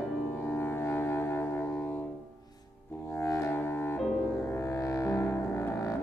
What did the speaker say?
(no speech)